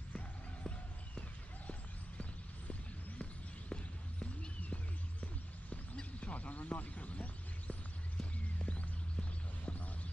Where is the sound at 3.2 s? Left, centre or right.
Left.